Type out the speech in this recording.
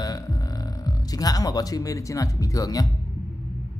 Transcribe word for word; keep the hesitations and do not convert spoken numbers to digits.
Chính hãng mà có chữ Made in China bình thường nhé.